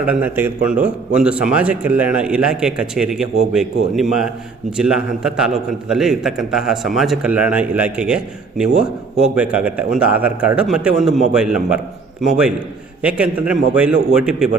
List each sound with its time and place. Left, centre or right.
0.0 s speech: centre